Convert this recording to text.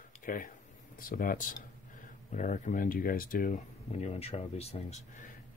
Okay, so that's what I recommend you guys do when you unshroud these things.